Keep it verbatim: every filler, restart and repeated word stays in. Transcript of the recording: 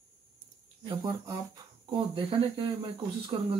यहाँ पर आपको देखने के मैं कोशिश करूंगा।